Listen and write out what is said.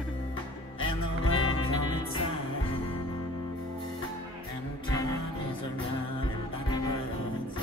And the world's on its side, and time is running backwards.